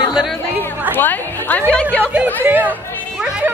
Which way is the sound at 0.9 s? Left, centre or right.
Left.